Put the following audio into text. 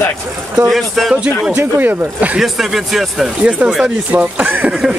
To dziękujemy. Jestem, więc jestem. Jestem Stanisław.